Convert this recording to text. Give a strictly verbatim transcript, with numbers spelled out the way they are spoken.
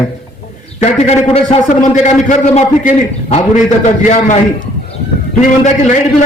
त्या ठिकाणी कुठे शासन म्हणते का आम्ही कर्जमाफी केली, अजूनही त्याचा जी आर नाही. तुम्ही म्हणता की लाईट बिल.